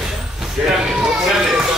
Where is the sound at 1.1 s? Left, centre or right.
Centre.